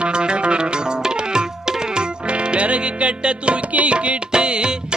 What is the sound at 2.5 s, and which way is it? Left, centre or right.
Music, right.